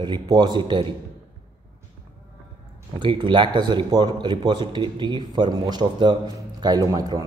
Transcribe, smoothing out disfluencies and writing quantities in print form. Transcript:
Repository. Okay, it will act as a repository for most of the chylomicron.